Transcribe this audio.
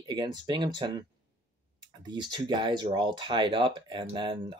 Against Binghamton, these two guys are all tied up, and then